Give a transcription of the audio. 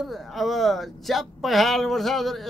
अब च्याप्प खाइहाल्नुपर्छ हजुर।